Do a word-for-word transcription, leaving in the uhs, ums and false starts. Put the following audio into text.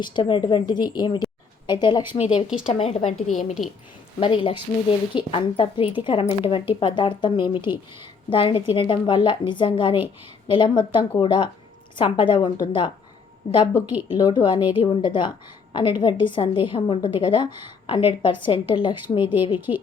ఇష్టమైనటువంటిది ఏమిటి? అయితే లక్ష్మీదేవికి ఇష్టమైనటువంటిది ఏమిటి? మరి లక్ష్మీదేవికి అంత ప్రీతికరమైనటువంటి పదార్థం ఏమిటి? దానిని తినడం వల్ల నిజంగానే నెల మొత్తం కూడా సంపద ఉంటుందా? డబ్బుకి లోటు అనేది ఉండదా అనేటువంటి సందేహం ఉంటుంది కదా. హండ్రెడ్ పర్సెంట్ లక్ష్మీదేవికి.